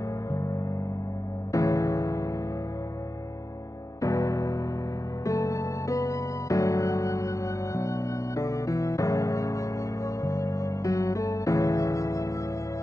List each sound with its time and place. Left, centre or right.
1.5 s music: left
4.0 s music: left